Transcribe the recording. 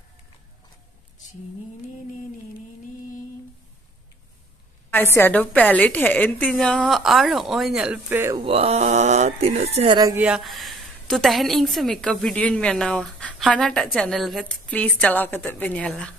Eye shadow palette ᱦᱮᱡ ᱮᱱ ᱛᱤᱧᱟ ᱟᱨ ᱱᱚᱜᱼᱚᱭ ᱧᱮᱞ ᱯᱮ, ᱣᱟ, ᱛᱤᱱᱟᱹᱜ ᱪᱮᱦᱨᱟ ᱜᱮᱭᱟ᱾ ᱛᱚ ᱛᱮᱦᱮᱧ ᱤᱧ ᱥᱮ ᱢᱮᱠᱟᱯ ᱵᱷᱤᱰᱤᱭᱳᱧ ᱵᱮᱱᱟᱣᱟ ᱦᱟᱱᱟᱴᱟᱜ ᱪᱮᱱᱮᱞ ᱨᱮ, ᱯᱞᱤᱡ ᱪᱟᱞᱟᱣ ᱠᱟᱛᱮ ᱯᱮ ᱧᱮᱞᱟ᱾